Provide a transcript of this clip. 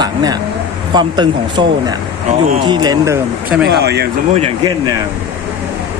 หลังเนี่ย ความตึงของโซ่เนี่ย อยู่ที่ range เดิมใช่ไหมครับ ก็อย่างสมมติอย่างเช่นเนี่ย